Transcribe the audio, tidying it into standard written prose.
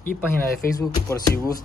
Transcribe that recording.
Y página de Facebook por si gustan.